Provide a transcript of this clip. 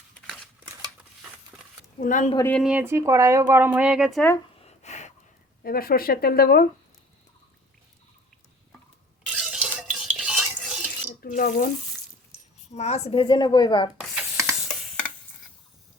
উনান ধরিয়ে নিয়েছি, কড়াইও গরম হয়ে গেছে। এবার সর্ষের তেল দেবো, একটু লবণ। মাছ ভেজে নেবো এবার।